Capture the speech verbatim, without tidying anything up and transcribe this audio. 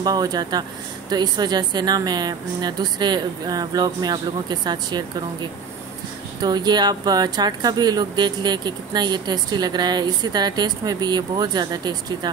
हो जाता, तो इस वजह से ना मैं दूसरे व्लॉग में आप लोगों के साथ शेयर करूँगी। तो ये आप चाट का भी लुक देख ले कि कितना ये टेस्टी लग रहा है। इसी तरह टेस्ट में भी ये बहुत ज़्यादा टेस्टी था।